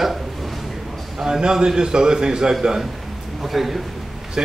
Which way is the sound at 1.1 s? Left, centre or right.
Centre.